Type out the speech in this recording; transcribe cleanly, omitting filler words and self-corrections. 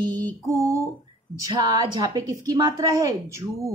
चीकू। झा, झा पे किसकी मात्रा है? झू।